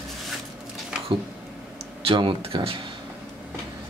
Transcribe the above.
খুব চমৎকার।